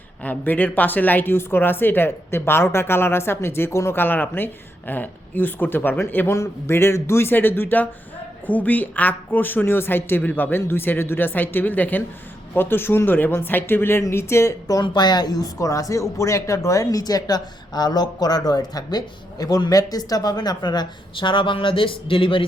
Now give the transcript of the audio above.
বেডের পাশে light use করা আছে। এটাতে 12টা কালার আছে, আপনি যে কোনো কালার আপনি ইউজ করতে পারবেন। এবং বেডের দুই সাইডে দুইটা খুবই আকর্ষণীয় সাইড টেবিল পাবেন। দুই সাইডে দুইটা সাইড টেবিল দেখেন কত সুন্দর। এবং সাইড টেবিলের নিচে টন পায়া ইউজ করা আছে, উপরে একটা ডয়ের, নিচে একটা লক করা ডয়ের থাকবে। এবং ম্যাট্রেসটা পাবেন আপনারা সারা বাংলাদেশ ডেলিভারি।